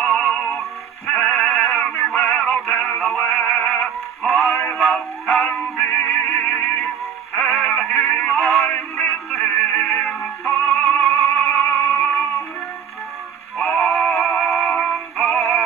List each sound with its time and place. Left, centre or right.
0.0 s synthetic singing: centre
1.0 s music: centre
1.7 s synthetic singing: left
2.1 s music: left
2.4 s music: centre
3.3 s music: left
4.2 s music: centre
5.8 s music: left
8.4 s music: centre
8.6 s synthetic singing: left
10.8 s music: left
13.6 s synthetic singing: centre